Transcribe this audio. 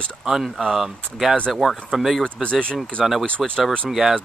Guys that weren't familiar with the position, because I know we switched over some guys.